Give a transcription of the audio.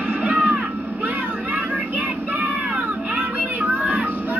Stuck! We'll never get down! And we must.